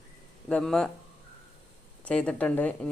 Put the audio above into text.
ദമ്മ് ചെയ്തിട്ടുണ്ട്. ഇനി.